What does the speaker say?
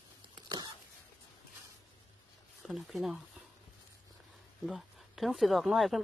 พุ่นน่ะพี่น้อง เห็นบ่ ถึงสิดอกน้อยเพิ่น